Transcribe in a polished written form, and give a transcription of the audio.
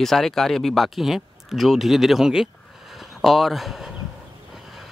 ये सारे कार्य अभी बाकी हैं जो धीरे धीरे होंगे। और।